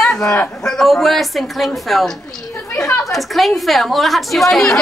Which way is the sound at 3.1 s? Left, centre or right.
Centre.